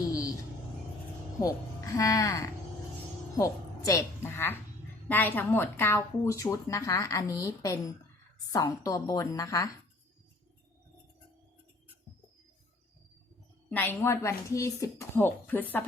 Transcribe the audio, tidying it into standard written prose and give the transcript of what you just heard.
4 6 5 6 7 นะคะ ได้ทั้งหมด 9 คู่ชุดนะคะ อันนี้เป็น 2 ตัวบนนะคะ ในงวดวันที่ 16 พฤษภ